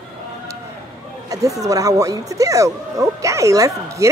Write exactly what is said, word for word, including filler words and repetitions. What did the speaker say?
This is what I want you to do. Okay, let's get